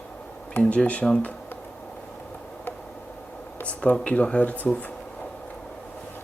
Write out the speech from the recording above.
50, 100 kHz.